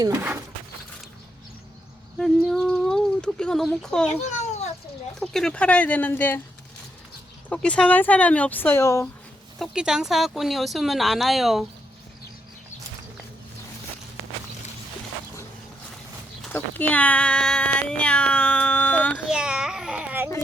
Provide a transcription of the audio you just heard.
안녕. 토끼가 너무 커. 계속 나온 것 같은데. 토끼를 팔아야 되는데 토끼 사갈 사람이 없어요. 토끼 장사꾼이 웃으면 안 와요. 토끼야, 안녕. 토끼야.